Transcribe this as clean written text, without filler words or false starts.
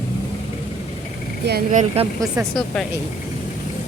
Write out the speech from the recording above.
Yan, welcome po sa Super 8.